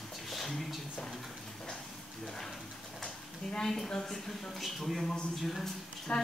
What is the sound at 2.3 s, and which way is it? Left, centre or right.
Speech, centre.